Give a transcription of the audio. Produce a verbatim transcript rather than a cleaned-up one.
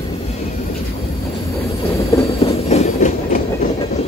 (no speech)